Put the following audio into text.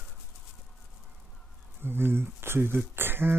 Into the cab.